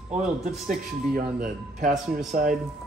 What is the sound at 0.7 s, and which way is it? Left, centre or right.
Speech, right.